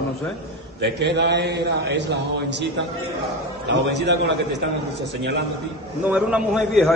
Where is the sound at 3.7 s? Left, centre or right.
Right.